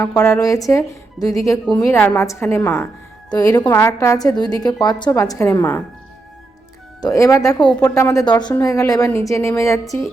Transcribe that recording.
করা রয়েছে, দুই দিকে কুমির আর মাঝখানে মা। তো এরকম আরেকটা আছে, দুই দিকে কচ্ছপ, মাঝখানে মা। তো এবার দেখো উপরটা আমাদের দর্শন হয়ে গেল, এবার নিচে নেমে যাচ্ছি।